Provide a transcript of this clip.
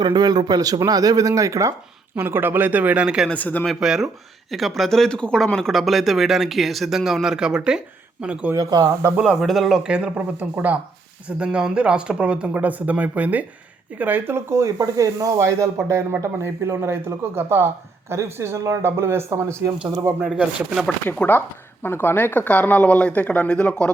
2000 రూపాయల చొప్పున. అదేవిధంగా ఇక్కడ మనకు డబ్బులు అయితే వేయడానికి ఆయన సిద్ధమైపోయారు. ఇక ప్రతి రైతుకు కూడా మనకు డబ్బులు అయితే వేయడానికి సిద్ధంగా ఉన్నారు. కాబట్టి మనకు ఈ యొక్క డబ్బుల విడుదలలో కేంద్ర ప్రభుత్వం కూడా సిద్ధంగా ఉంది, రాష్ట్ర ప్రభుత్వం కూడా సిద్ధమైపోయింది. ఇక రైతులకు ఇప్పటికే ఎన్నో వాయిదాలు పడ్డాయన్నమాట. మన ఏపీలో ఉన్న రైతులకు గత ఖరీఫ్ సీజన్లోనే డబ్బులు వేస్తామని సీఎం చంద్రబాబు నాయుడు గారు చెప్పినప్పటికీ కూడా మనకు అనేక కారణాల వల్ల అయితే ఇక్కడ నిధుల కొరత.